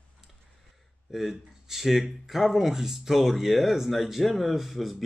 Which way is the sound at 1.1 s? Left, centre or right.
Centre.